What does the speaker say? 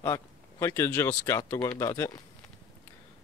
Ha qualche leggero scatto, guardate.